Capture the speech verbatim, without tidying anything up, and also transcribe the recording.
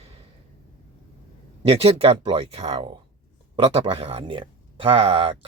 อย่างเช่นการปล่อยข่าว รัฐประหารเนี่ยถ้า